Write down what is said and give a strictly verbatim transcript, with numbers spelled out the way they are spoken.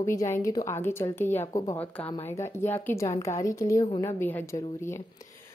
भी जाएंगे तो आगे चल के ये आपको बहुत काम आएगा। ये आपकी जानकारी के लिए होना बेहद ज़रूरी है।